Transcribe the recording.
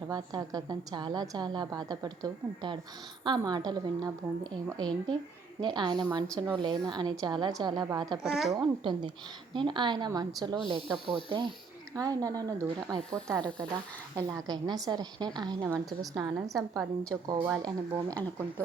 తర్వాత గగన్ చాలా చాలా బాధపడుతూ ఉంటాడు. ఆ మాటలు విన్న భూమి ఏమో ఏంటి నేను ఆయన మనసులో లేనా అని చాలా చాలా బాధపడుతూ ఉంటుంది. నేను ఆయన మనసులో లేకపోతే ఆయన నన్ను దూరం అయిపోతారు కదా, ఎలాగైనా సరే నేను ఆయన మనసులో స్నానం సంపాదించుకోవాలి అని భూమి అనుకుంటూ.